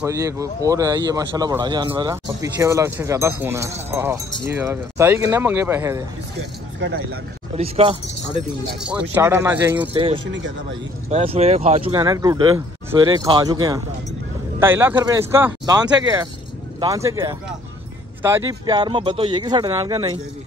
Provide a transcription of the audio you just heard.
और ये एक और है, ये माशाल्लाह बड़ा जानवर है और पीछे वाला इससे ज्यादा सोना है। आहा, ये ज्यादा। ताई कितने मंगे पैसे दे? इसका 2.5 लाख। और इसका? 3.5 लाख। ओ चढ़ना चाहिए उत्ते। कुछ नहीं कहता भाई। मैं सवेरे खा चुके हैं ना ढुड, सवेरे खा चुके हैं। 2.5 लाख रुपए इसका। दान से क्या है? दान से क्या है? उस्ताद जी प्यार मोहब्बत होई है कि साढ़े नाल क्या नहीं?